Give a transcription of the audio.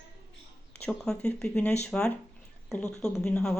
Çok hafif bir güneş var. Bulutlu bugün hava.